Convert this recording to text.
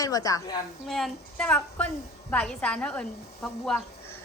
นบ่จ้ะ แม่นแต่ว่าคนภาคอีสานเขาเอิ้นผักบัว